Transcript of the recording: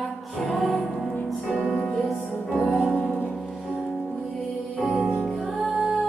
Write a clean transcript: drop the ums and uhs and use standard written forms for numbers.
Came into this world with